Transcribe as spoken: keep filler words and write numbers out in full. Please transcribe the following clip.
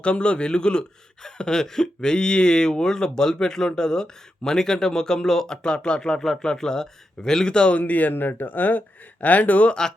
ముఖంలో వెలుగులు, వెయ్యి వోల్ట్ల బల్బ్ ఎట్లా ఉంటుందో మణికంఠ ముఖంలో అట్లా అట్లా అట్లా అట్లా అట్లా అట్లా వెలుగుతూ ఉంది అన్నట్టు. అండ్ ఆ.